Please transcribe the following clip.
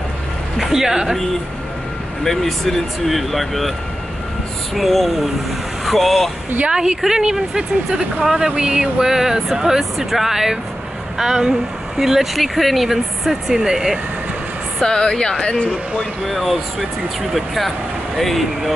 Yeah. It made me sit into like a small car. Yeah, he couldn't even fit into the car that we were supposed to drive. He literally couldn't even sit in there. So yeah, and to the point where I was sweating through the cap. Hey, no.